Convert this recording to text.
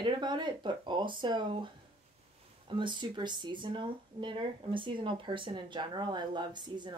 About it, but also I'm a super seasonal knitter. I'm a seasonal person in general. I love seasonal.